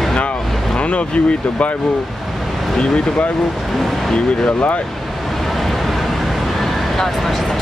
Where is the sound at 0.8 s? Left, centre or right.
Left.